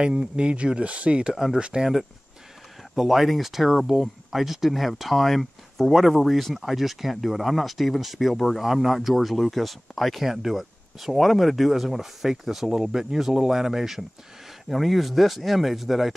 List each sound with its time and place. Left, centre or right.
0.0 s speech: centre
1.3 s speech: centre
1.6 s speech: centre
3.0 s speech: centre